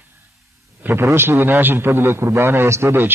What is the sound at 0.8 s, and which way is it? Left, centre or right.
A man's voice, right.